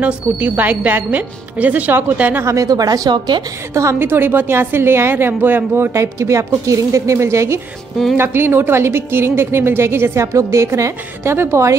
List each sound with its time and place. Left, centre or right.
0.0 s speech: right
2.4 s speech: right
4.0 s a woman's voice: right
5.9 s a woman's voice: right
8.2 s a woman's voice: right